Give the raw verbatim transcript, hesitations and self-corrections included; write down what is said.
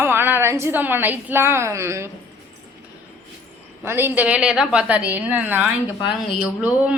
ஆனால் ரஞ்சிதம்மா நைட்லாம் வந்து இந்த வேலையை தான் பார்த்தாரு. என்னன்னா இங்கே பாருங்க, எவ்வளோ.